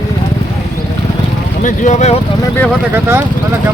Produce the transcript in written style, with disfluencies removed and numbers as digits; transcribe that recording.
અમે જીવાભાઈ હોત, અમે બે હોતે હતા અને.